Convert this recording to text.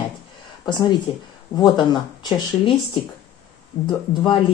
Посмотрите, вот она, чашелистик, два